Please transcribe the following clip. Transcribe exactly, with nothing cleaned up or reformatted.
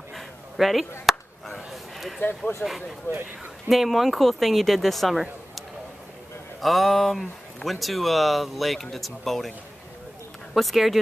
Ready? Name one cool thing you did this summer. Um, went to a lake and did some boating. What scared you?